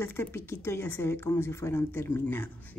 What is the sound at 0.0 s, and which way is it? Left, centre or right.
Speech, centre.